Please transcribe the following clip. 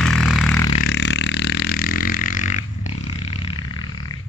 (no speech)